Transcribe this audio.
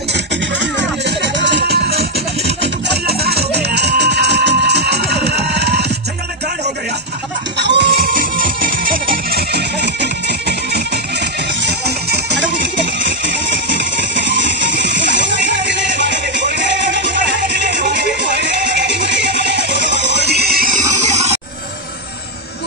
जंगल में कांड हो गया।